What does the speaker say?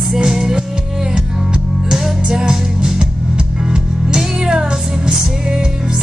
In the dark, needles and tubes.